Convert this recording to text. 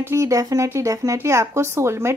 Definitely definitely आपको soulmate.